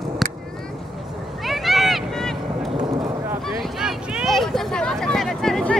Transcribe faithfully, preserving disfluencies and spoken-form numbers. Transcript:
Good job, Jake.